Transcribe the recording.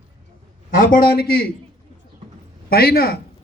ఆపడానికి పైన.